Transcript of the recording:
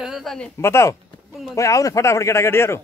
बताऊ, कोही आउनु फटाफट केटाकेटीहरू।